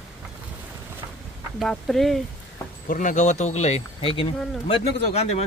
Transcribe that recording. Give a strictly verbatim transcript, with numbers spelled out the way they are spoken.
बापरे. पूर्ण गवत उगलंय, है की नाही? मध नको जाऊ कांदे.